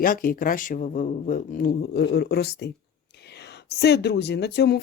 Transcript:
Як їй краще ну, рости. Все, друзі, на цьому.